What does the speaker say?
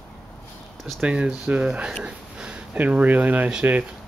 This thing is in really nice shape.